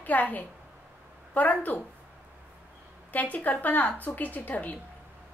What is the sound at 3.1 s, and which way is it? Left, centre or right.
A woman's voice, left.